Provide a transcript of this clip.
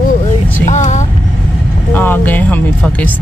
जी आ गए हम इफ़ा के।